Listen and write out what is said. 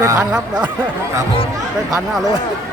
พันครับ ครับผม ไปพันเอาเลย